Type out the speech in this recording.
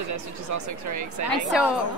This, which is also very exciting. And so